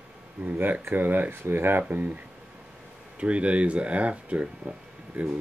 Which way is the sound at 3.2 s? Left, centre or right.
Right.